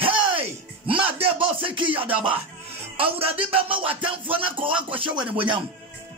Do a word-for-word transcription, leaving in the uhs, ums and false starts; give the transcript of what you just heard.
Hey, madebɔseki yadaba. Awurade bɛma w'atamfoɔ no akɔ hɔ akɔhyɛ wɔ animonyam.